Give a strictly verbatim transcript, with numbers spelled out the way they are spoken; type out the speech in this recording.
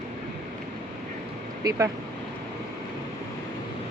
Pipa.